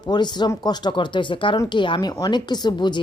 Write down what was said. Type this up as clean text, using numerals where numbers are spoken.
পরিশ্রম কষ্ট করতে হয়েছে, কারণ কি আমি অনেক কিছু বুঝি।